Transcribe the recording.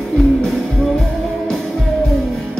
Feel cold.